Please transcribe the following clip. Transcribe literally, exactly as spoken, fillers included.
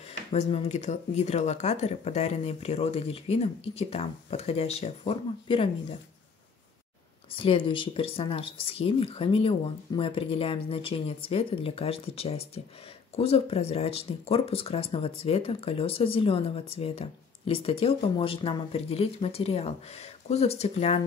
Возьмем гидролокаторы, подаренные природой дельфинам и китам. Подходящая форма – пирамида. Следующий персонаж в схеме – хамелеон. Мы определяем значение цвета для каждой части. Кузов прозрачный, корпус красного цвета, колеса зеленого цвета. Листотел поможет нам определить материал. Кузов стеклянный.